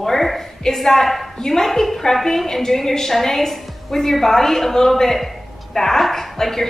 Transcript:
Is that you might be prepping and doing your chaînés with your body a little bit back, like your